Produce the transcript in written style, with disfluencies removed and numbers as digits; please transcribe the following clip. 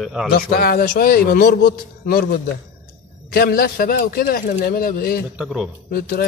ضغط أعلى شوية. أعلى شوية، يبقى نربط ده كام لفه بقى وكده، إحنا بنعملها بايه؟ بالتجربة. بال try.